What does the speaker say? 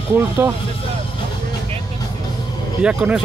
Culto. Y ya con eso.